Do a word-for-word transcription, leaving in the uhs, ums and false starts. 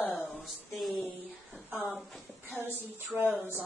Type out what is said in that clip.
The um, cozy throws.